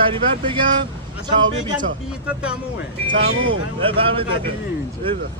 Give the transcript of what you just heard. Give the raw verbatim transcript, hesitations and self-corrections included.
شهریور بگم کبابی بیتا. بیتا تمومه. تموم. بفرمایید. قدیمی اینجا.